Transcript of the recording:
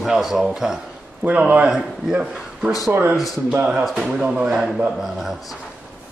Houses all the time. We don't know anything. Yeah, we're sort of interested in buying a house, but we don't know anything about buying a house.